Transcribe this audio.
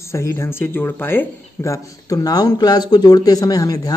सही ढंग से जोड़ पाएगा। तो नाउन क्लॉज को जोड़ते समय हमें ध्यान